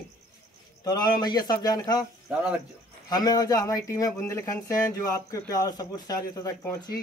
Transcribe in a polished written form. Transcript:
तो राम राम भैया सब जन खा। राम राम भैया। हमें और जो हमारी टीम है बुंदेलखंड से हैं, जो आपके प्यार और सपोर्ट से आज इतना तक पहुंची।